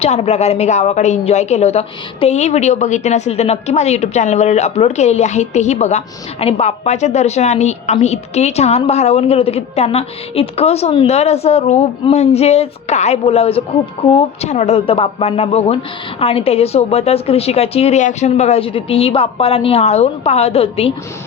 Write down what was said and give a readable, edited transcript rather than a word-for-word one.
छान प्रकारे मी गावाकडे एन्जॉय केलं होतं. तेही व्हिडिओ बघितले नसेल तर नक्की माझ्या यूट्यूब चॅनलवर अपलोड केलेले आहे, तेही बघा. आणि बाप्पाच्या दर्शनाने आम्ही इतके छान भारावून गेलो होतो की त्यांना इतकं सुंदर असं रूप म्हणजेच काय बोलावायचं, खूप खूप छान वाटत होतं बाप्पांना बघून. आणि त्याच्यासोबतच कृषिकाची रिॲक्शन बघायची होती, तीही बाप्पाला निहाळून पाहत होती.